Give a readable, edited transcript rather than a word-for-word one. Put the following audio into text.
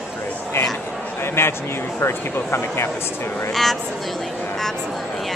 Great. And I imagine you encourage people to come to campus too, right? Absolutely, absolutely, yeah.